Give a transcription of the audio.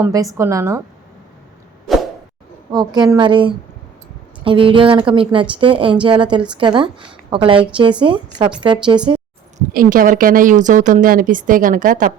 పంపేసుకున్నాను. Okay అండి, మరి ఈ వీడియో కనుక మీకు నచ్చితే ఏం చేయాలో తెలుసు కదా, ఒక లైక్ చేసి సబ్స్క్రైబ్ చేసి ఇంకెవరికైనా యూజ్ అవుతుంది అనిపిస్తే కనుక.